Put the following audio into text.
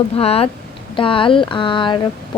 ভাত, ডাল আর।